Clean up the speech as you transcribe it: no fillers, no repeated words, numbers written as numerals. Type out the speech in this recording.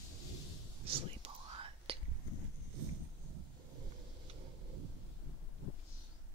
Sleep a lot.